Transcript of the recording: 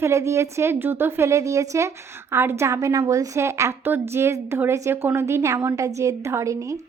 ফেলে দিয়েছে, জুতো ফেলে দিয়েছে, আর যাবে না বলছে। এত জেদ ধরেছে, কোনো দিন এমনটা জেদ ধরেনি।